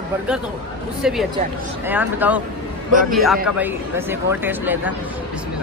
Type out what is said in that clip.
Burger तो उससे भी अच्छा है। अयान बताओ, अभी आपका भाई वैसे एक और टेस्ट लेता है। बिस्मिल्लाह।